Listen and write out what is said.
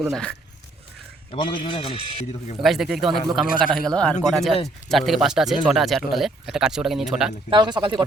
না। গাইস, দেখতে দেখতে অনেকগুলো কামরাঙা কাটা হয়ে গেল। আর কটা আছে? 4 থেকে 5টা আছে, 6টা আছে আর টোটালে। একটা কাটছে, ওটাকে নিয়ে 6টা। সকাল থেকে।